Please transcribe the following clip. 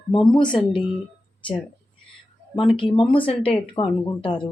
మమ్మూస్ అండి. మనకి మమ్మూస్ అంటే ఎట్టుకో అనుకుంటారు.